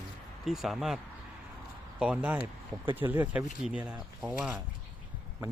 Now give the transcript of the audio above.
ที่สามารถ ตอนได้ผมก็จะเลือกใช้วิธีนี้แล้วเพราะว่า มัน